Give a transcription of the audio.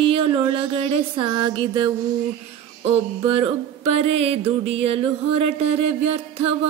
ದುಡಿಯಲೊಳಗಡೆ ಸಾಗಿದವು. ಒಬ್ಬರೊಬ್ಬರೇ ದುಡಿಯಲು ಹೊರಟರೆ ವ್ಯರ್ಥವ.